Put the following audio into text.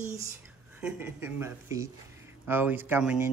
Muffy, always coming in.